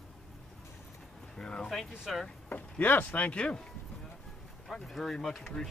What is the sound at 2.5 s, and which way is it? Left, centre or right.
Speech, left.